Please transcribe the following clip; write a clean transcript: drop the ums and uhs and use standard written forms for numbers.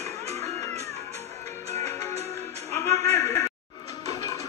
Ọmọ Kẹ́hìndé.